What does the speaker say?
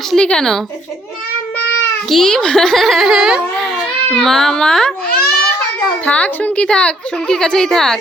আসলি কেন? কি মামা? থাক শুনকি, থাক, শুনকির কাছেই থাক।